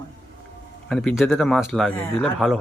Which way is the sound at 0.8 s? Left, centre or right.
Centre.